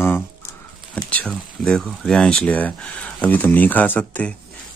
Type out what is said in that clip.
हाँ अच्छा देखो रियांश ले आया, अभी तुम नहीं खा सकते।